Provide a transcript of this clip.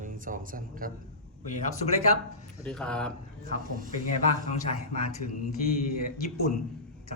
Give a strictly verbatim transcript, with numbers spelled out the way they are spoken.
หนึ่งสองสามครับ โอเคครับสุภเล็กครับ สวัสดีครับ ครับผมเป็นไงบ้างน้องชายมาถึงที่ญี่ปุ่นกับ